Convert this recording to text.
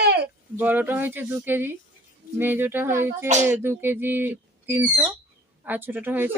বড়টা হয়েছে 2 কেজি, মেজোটা হয়েছে 2 কেজি 300, আর ছোটোটা হয়েছে।